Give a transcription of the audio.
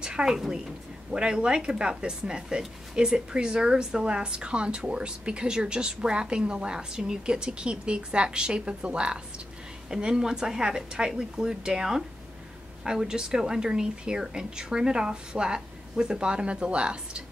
Tightly. What I like about this method is it preserves the last contours because you're just wrapping the last and you get to keep the exact shape of the last. And then once I have it tightly glued down, I would just go underneath here and trim it off flat with the bottom of the last.